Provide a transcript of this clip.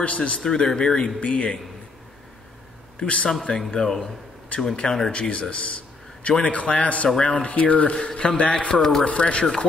Courses through their very being. Do something, though, to encounter Jesus. Join a class around here. Come back for a refresher course.